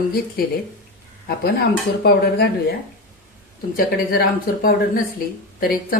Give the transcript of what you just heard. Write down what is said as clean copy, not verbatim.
घेतलेले आपण आमचूर पावडर घालूया. तुमच्याकडे जर आमचूर पावडर नसली तर एक.